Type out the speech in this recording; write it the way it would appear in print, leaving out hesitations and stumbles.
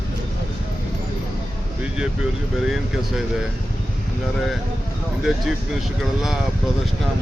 ಬಿಜೆಪಿಯವರಿಗೆ ಬೇರೆ ಏನು ಕೆಲಸ ಇದೆ? ಹಂಗಾರೆ ಹಿಂದೆ ಚೀಫ್ ಮಿನಿಸ್ಟರ್ಗಳೆಲ್ಲ ಪ್ರದರ್ಶನ.